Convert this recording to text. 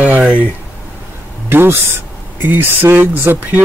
My Deuce Ecigs up here.